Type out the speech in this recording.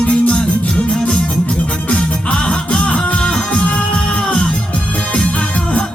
우리만 편하는구려. 아하.